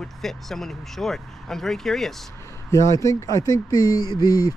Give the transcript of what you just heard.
Would fit someone who's short. I'm very curious. Yeah, I think the